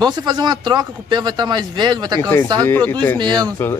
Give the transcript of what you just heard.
Bom você fazer uma troca, que o pé vai estar mais velho, vai estar cansado, produz menos.